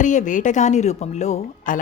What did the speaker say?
వేటగాని రూపంలో.